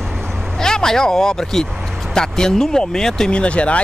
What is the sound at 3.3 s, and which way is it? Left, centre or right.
Speech, left.